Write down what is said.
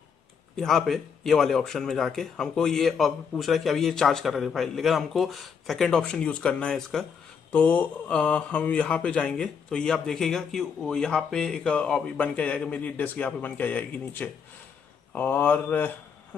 यहाँ पे ये वाले ऑप्शन में जाके हमको ये अब पूछ रहा है कि अभी ये चार्ज कर रहा है फाइल, लेकिन हमको second option use करना है इसका। तो हम यहाँ पे जाएंगे तो ये आप देखिएगा कि वो यहाँ पे एक बन के आ जाएगा, मेरी डिस्क यहाँ पे बन के आ जाएगी नीचे। और।